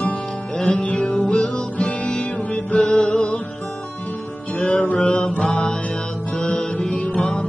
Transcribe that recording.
and you will be rebuilt. Jeremiah 31.